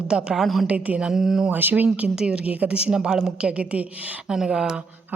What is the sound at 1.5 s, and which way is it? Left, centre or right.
Speech, right.